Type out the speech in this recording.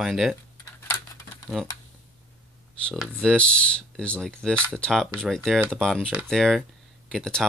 Find it. Well, so this is like this. The top is right there. The bottom's right there. Get the top.